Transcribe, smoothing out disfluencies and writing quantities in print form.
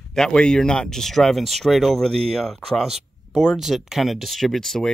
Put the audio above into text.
That way you're not just driving straight over the crossboards. It kind of distributes the weight.